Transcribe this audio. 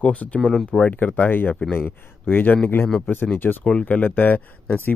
सच में loan provide करता है या फिर नहीं। तो ये जानने के लिए हम ऊपर से नीचे स्क्रॉल कर लेते हैं। सी।